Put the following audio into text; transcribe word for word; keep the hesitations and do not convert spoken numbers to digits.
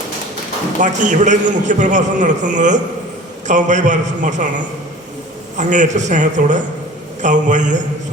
ബാക്കി ഇവിടെ നിന്ന് മുഖ്യപ്രഭാഷണം നടത്തുന്നത് കാവുമ്പായി ബാലകൃഷ്ണൻ മാഷാണ്. അങ്ങേയറ്റ സ്നേഹത്തോടെ കാവുമ്പായിയെ.